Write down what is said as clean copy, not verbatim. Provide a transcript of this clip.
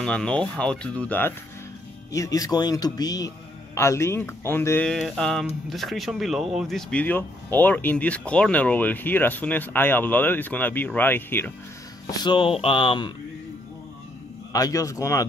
Know how to do that, it's going to be a link on the description below of this video, or in this corner over here. As soon as I upload it, it's gonna be right here. So I just gonna